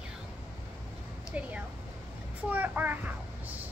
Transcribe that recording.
Video for our house.